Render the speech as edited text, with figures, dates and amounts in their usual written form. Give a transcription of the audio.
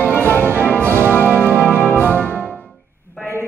By the